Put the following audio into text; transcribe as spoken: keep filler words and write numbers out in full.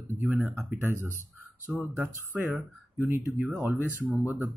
given appetizers. So that's fair. You need to give a, always remember the